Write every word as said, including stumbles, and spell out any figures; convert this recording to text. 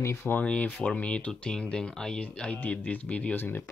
Funny for me to think that I, I did these videos in the